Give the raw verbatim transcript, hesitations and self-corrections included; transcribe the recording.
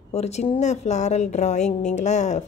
ஒரு சின்ன floral drawing நீங்களாக.